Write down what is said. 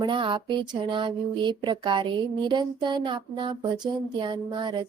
હમણાં આપે જણાવ્યું એ પ્રકારે નિરંતર આપના ભજન ધ્યાનમાં.